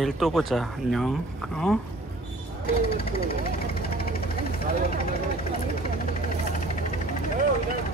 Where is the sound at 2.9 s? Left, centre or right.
Left.